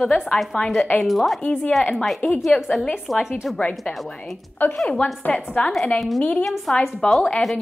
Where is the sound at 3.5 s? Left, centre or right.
Left.